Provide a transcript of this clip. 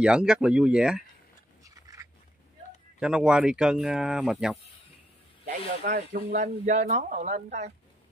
Giỡn rất là vui vẻ, cho nó qua đi cơn mệt nhọc. Chạy rồi coi, chung lên dơ nón rồi lên coi.